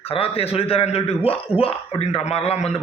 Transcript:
Karate சொல்லித்தரேன்னு சொல்லிட்டு உவா உவா அப்படின்ற மாதிரிலாம் வந்து.